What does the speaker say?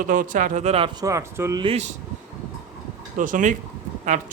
হচ্ছে 8848.8।